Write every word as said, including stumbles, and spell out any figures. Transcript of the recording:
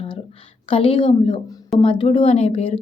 కలియుగంలో మధ్వుడు అనే పేరు.